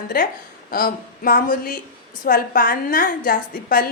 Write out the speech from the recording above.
ಅಂದರೆ ಮಾಮೂಲಿ ಸ್ವಲ್ಪ ಅನ್ನ, ಜಾಸ್ತಿ ಪಲ್ಯ.